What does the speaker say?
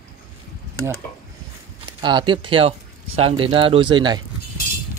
Nha. Tiếp theo sang đến đôi dây này.